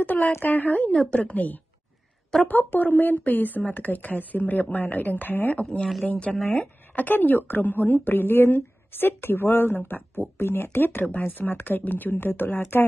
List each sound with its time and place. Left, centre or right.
0.0 s speech: left
5.6 s speech: left
6.3 s speech: centre
7.0 s a woman's voice: left